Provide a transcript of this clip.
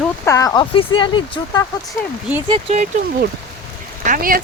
জুতা অফিসিয়ালি জুতা হচ্ছে ভিজে চৈটুম্বুর। আমি।